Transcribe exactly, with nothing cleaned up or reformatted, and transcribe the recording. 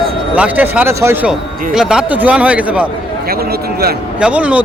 লাস্টে সাড়ে ছয়শো। এগুলো দাঁত তো জোয়ান হয়ে গেছে বাপ। কেবল নতুন জোয়ান। কেবল।